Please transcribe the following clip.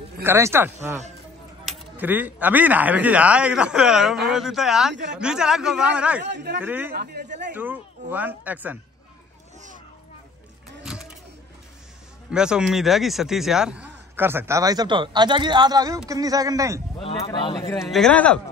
करें स्टार्ट। हाँ। 3 अभी ना रुकी जा एकदम तो यार नीचे रख, गुफा में रख। 3 2 1 एक्शन। वैसे उम्मीद है कि सतीश यार कर सकता है भाई सब। तो आ जाएगी आज राजू कितनी सेकंड है लिख रहे हैं सब।